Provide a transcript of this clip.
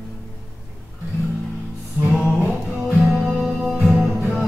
そっと。